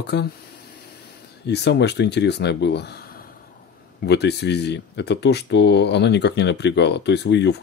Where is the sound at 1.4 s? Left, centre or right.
Left.